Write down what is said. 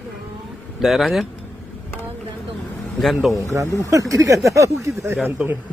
Daerahnya? Gantung. Gantung. Gantung kita nggak tahu kita ya. Gantung.